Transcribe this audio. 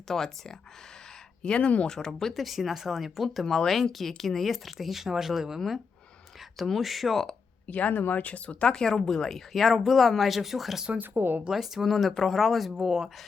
Ситуація. Я не можу робити всі населені пункти маленькі, які не є стратегічно важливими, тому що я не маю часу. Так, я робила їх. Я робила майже всю Херсонську область, воно не програлось, бо